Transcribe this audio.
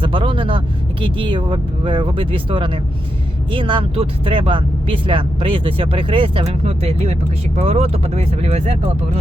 Заборонено, який діє в обидві сторони. І нам тут треба після проїзду цього перехрестя вимкнути лівий показчик повороту, подивитися в ліве зеркало, повернути.